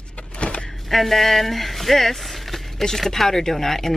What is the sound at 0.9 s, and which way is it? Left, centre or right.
Speech, centre.